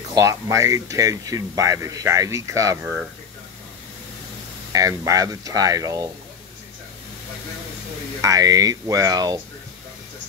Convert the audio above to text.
Caught my attention by the shiny cover and by the title, I Ain't Well.